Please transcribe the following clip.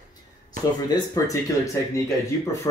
So for this particular technique, I do prefer